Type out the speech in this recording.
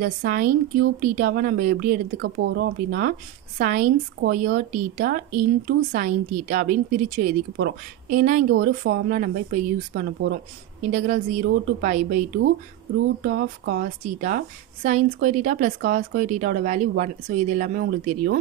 இந்த sign cube டீட்டாவை நம்ம எப்படி எடுத்துக்க போகிறோம் அப்படின்னா sine square theta into sine theta அப்படின்னு பிரித்து எழுதிக்க போகிறோம். ஏன்னா இங்கே ஒரு ஃபார்முலா நம்ம இப்போ யூஸ் பண்ண போகிறோம். Integral 0 to pi by 2 root of cos theta sine square theta plus cos square டீட்டாவோட value 1. So இது எல்லாமே உங்களுக்கு தெரியும்.